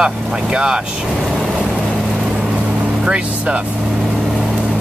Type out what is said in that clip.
Oh my gosh. Crazy stuff.